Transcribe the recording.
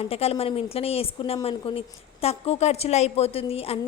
వంటకాలు మనం ఇంట్లోనే చేసుకున్నాం అనుకోని తక్కువ ఖర్చులో అయిపోతుంది. అన్ని.